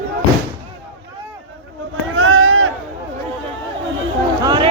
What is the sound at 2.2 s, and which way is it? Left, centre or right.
Run, right.